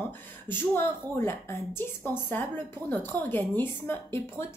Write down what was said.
Joue un rôle indispensable pour notre organisme et protège.